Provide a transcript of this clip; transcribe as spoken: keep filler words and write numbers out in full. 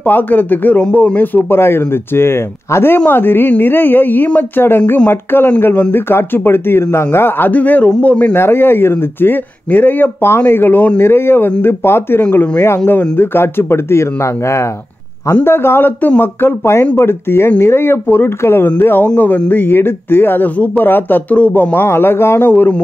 பார்க்கறதுக்கு ரொம்பவுமே சூப்பராக இருந்துச்சு. அதே மாதிரி நிறைய ஈமச்சடங்கு மட்கலன்கள் வந்து காட்சிப்படுத்தி இருந்தாங்க. அதுவே ரொம்பவுமே நிறைய இருந்துச்சு. நிறைய பானைகளும் நிறைய வந்து பாத்திரங்களுமே அங்கே வந்து காட்சிப்படுத்தி இருந்தாங்க. அந்த காலத்து மக்கள் பயன்படுத்திய நிறைய பொருட்களை வந்து அவங்க வந்து எடுத்து அதை சூப்பராக தத்ரூபமாக அழகான ஒரு